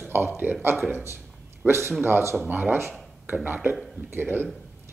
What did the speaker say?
Of their occurrence. Western Ghats of Maharashtra, Karnataka and Kerala.